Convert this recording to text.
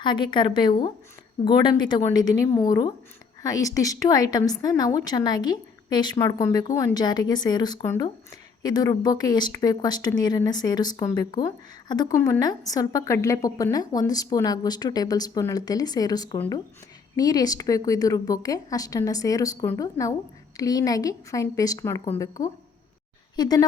ಹಾಗೆ ಕರಿಬೇವು, ಗೋಡಂಬಿ ತೊಗೊಂಡಿದ್ದೀನಿ 3. ಇಷ್ಟಿಷ್ಟು ಐಟಮ್ಸ್ನ ನಾವು ಚೆನ್ನಾಗಿ ಪೇಸ್ಟ್ ಮಾಡ್ಕೊಬೇಕು. ಒಂದು ಜಾರಿಗೆ ಸೇರಿಸ್ಕೊಂಡು ಇದು ರುಬ್ಬೋಕೆ ಎಷ್ಟು ಬೇಕು ಅಷ್ಟು ನೀರನ್ನು ಸೇರಿಸ್ಕೊಬೇಕು. ಅದಕ್ಕೂ ಮುನ್ನ ಸ್ವಲ್ಪ ಕಡಲೆಪಪ್ಪನ್ನು 1 ಸ್ಪೂನ್ ಆಗುವಷ್ಟು ಟೇಬಲ್ ಸ್ಪೂನ್ ಅಳತೆಯಲ್ಲಿ ಸೇರಿಸ್ಕೊಂಡು, ನೀರು ಎಷ್ಟು ಬೇಕು ಇದು ರುಬ್ಬೋಕೆ ಅಷ್ಟನ್ನು ಸೇರಿಸ್ಕೊಂಡು ನಾವು ಕ್ಲೀನಾಗಿ ಫೈನ್ ಪೇಸ್ಟ್ ಮಾಡ್ಕೊಬೇಕು. ಇದನ್ನು.